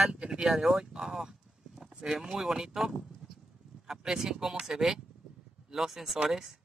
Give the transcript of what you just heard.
El día de hoy. Oh, se ve muy bonito. Aprecien cómo se ve los sensores.